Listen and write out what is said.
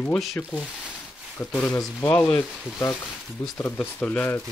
Перевозчику, который нас балует и так быстро доставляет.